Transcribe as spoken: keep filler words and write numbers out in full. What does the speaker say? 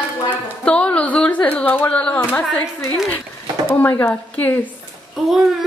Todos los dulces los va a guardar la mamá sexy. Oh my God, ¿qué es? Oh.